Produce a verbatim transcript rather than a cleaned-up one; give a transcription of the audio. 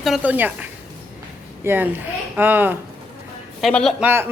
Ito na to niya. Yan. Ah. Kay ma, ma.